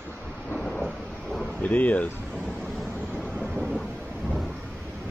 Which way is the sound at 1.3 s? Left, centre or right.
Centre.